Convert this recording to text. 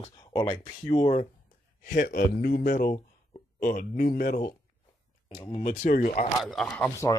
Are like pure nu metal material. I'm sorry.